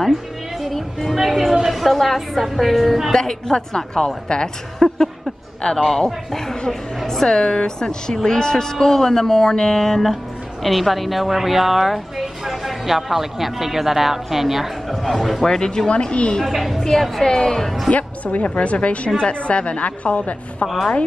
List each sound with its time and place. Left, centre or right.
0.6 s music: centre
1.1 s a woman's voice: centre
3.1 s a woman's voice: centre
4.8 s a sound: centre
5.6 s a woman's voice: left
5.9 s a man's voice: centre
15.4 s a man's voice: centre
15.9 s a woman's voice: left
16.4 s a woman's voice: centre
16.8 s a man's voice: centre
17.9 s a woman's voice: left
20.6 s a woman's voice: centre